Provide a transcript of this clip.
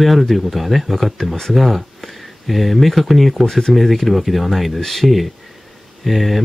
であるということはね、分かってますが、明確にこう説明できるわけではないですし、